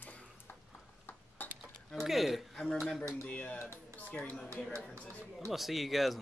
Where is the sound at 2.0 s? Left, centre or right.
Centre.